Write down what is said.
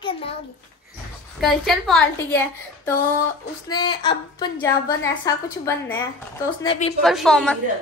Culture party है, तो उसने अब पंजाबन ऐसा कुछ बनना है, तो उसने भी परफॉर्मेंस।